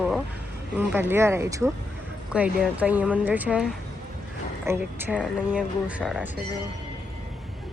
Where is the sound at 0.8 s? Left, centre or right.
Centre.